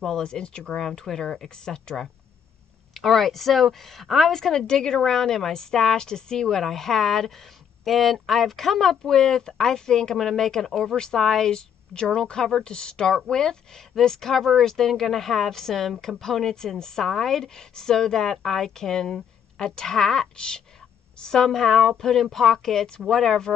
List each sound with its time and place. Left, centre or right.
0.0 s speech: centre
2.9 s speech: centre